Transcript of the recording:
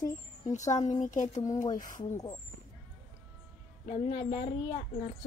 Ntsuamini ke tumu ngo ifungo. Damna daria, ngaritso.